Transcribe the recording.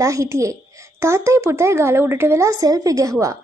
හිටියේ. තාත්තයි පුතයි ගල උඩට වෙලා සෙල්ෆි ගැහුවා.